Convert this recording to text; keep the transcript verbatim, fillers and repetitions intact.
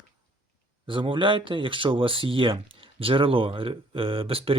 Замовляйте, якщо у вас є джерело е, безперебійного.